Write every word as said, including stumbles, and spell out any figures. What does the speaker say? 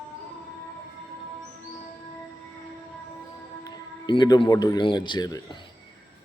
இங்கிட்டும் போட்டிருக்காங்க சேரு.